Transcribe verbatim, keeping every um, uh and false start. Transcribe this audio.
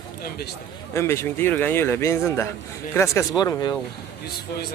o'n beshta. o'n besh mingta yurgan yo'li, benzinda. Kraskasi bormi, yo'qmi? yuz foiz.